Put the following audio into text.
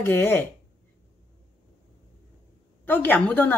떡이 안 묻어나.